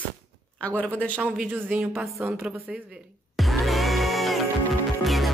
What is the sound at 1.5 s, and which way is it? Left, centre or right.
Speech, right.